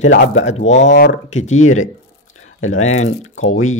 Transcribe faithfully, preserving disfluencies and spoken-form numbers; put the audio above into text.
تلعب بأدوار كتيرة. العين قوية.